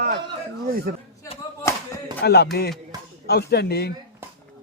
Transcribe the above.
Lovely, outstanding.